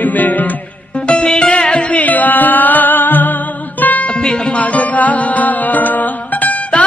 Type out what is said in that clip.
မယ်အဖေနဲ့အဖေရွာအဖေအမှာစကား။